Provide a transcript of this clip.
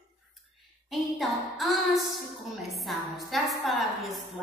Então, antes de começar a mostrar as palavrinhas do